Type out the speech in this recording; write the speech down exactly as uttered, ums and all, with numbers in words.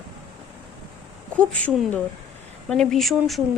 খুব সুন্দর, মানে ভীষণ সুন্দর।